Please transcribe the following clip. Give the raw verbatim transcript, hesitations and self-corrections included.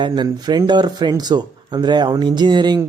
ನನ್ನ ಫ್ರೆಂಡ್ ಅವ್ರ ಫ್ರೆಂಡ್ಸು, ಅಂದರೆ ಅವ್ನ ಇಂಜಿನಿಯರಿಂಗ್.